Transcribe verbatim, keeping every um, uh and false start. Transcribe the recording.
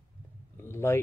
Light.